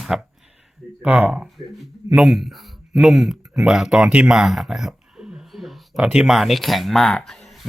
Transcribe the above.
ครับ ก็ นุ่ม นุ่มกว่าตอนที่มานะครับ ตอนที่มานี่แข็งมาก